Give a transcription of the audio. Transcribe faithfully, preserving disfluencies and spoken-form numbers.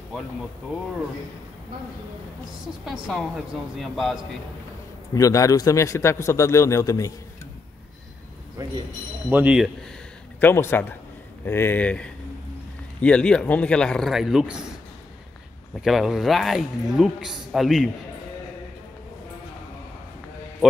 Óleo do motor. Suspensão, revisãozinha básica aí. Milionário hoje também acho que tá com saudade do Leonel também. Bom dia. Bom dia. Então, moçada, é... E ali, ó, vamos naquela Hilux. Naquela Hilux ali.